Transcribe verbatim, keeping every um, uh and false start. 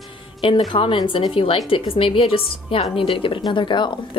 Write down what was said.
in the comments and if you liked it, because maybe I just, yeah, need to give it another go.